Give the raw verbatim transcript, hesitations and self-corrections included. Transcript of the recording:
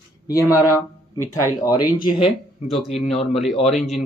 ये हमारा methyl orange है जो कि normally orange in.